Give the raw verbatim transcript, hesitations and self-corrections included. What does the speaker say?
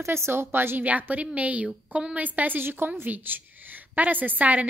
Professor pode enviar por e-mail, como uma espécie de convite. Para acessar, é